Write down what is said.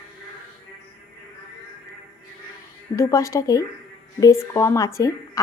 দুপাশটাকেই বেশ কম আছে।